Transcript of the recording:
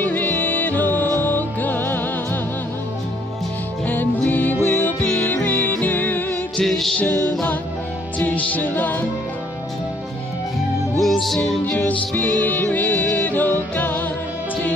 Oh God, and we will be renewed. Tishalak, Tishalak. You will send your Spirit, oh God.